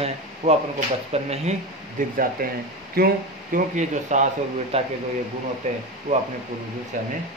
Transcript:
वो अपन को बचपन में ही दिख जाते हैं। क्यों? क्योंकि जो साहस और वीरता के जो ये गुण होते हैं वो अपने पूर्वजों से हमें।